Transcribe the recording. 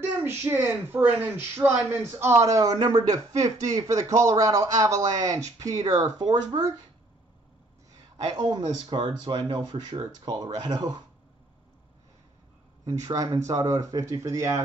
Redemption for an Enshrinements auto, numbered to 50 for the Colorado Avalanche, Peter Forsberg. I own this card, so I know for sure it's Colorado. Enshrinements auto to 50 for the Avs.